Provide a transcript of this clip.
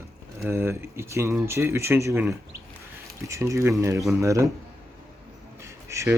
İkinci, üçüncü günü. Üçüncü günleri bunların. Şöyle.